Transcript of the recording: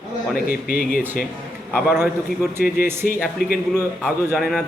অনেকেই পেয়ে গিয়েছে। আবার হয়তো কী করছে যে সেই অ্যাপ্লিকেন্টগুলো আদৌ জানে না।